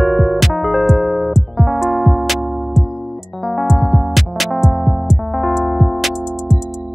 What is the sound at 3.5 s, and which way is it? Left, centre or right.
Music, centre.